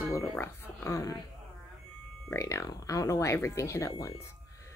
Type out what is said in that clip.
A little rough right now. I don't know why everything hit at once.